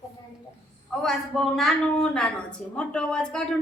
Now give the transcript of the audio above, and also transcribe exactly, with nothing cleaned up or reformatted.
અવાજ બહુ નાનો નાનો છે, મોટો અવાજ કાઢો.